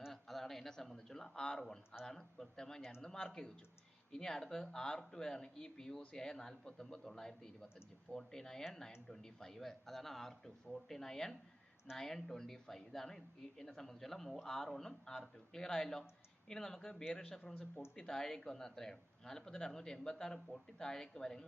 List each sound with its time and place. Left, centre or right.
0.1 s a sound: centre
2.0 s a woman's voice: centre
17.5 s speech: left
17.9 s a woman's voice: centre